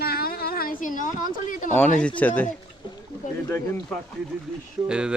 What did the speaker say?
অনেক ইচ্ছা দে। দেখেন প্রাকৃতিক দৃশ্য। এই।